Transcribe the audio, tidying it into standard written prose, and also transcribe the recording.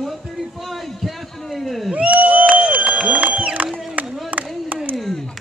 135, Caffeinated. 148, Run Angry.